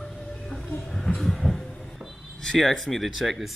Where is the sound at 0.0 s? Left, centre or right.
Centre.